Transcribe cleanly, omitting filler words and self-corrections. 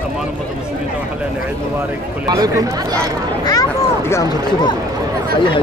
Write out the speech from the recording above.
Dhammaan ummadda muslimiinta waxaan leenahay ciid mubaarak. Calaykum. Iga aamusan.